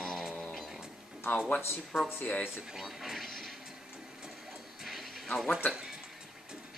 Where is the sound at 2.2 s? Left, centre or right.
Left.